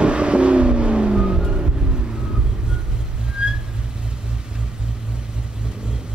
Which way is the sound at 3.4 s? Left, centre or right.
Right.